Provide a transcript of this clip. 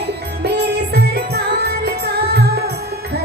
मेरे सरकार का।